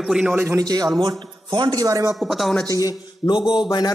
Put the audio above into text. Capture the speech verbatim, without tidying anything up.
पूरी नॉलेज होनी चाहिए, ऑलमोस्ट फॉन्ट के बारे में आपको पता होना चाहिए, लोगो, बैनर।